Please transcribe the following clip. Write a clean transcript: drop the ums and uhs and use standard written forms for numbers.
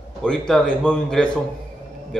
Ahorita de nuevo ingreso de